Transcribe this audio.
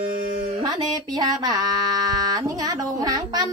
ꞌmá ꞌnê ꞌpi ꞌhặc đa, ꞌnhính a đông háng ꞌpắn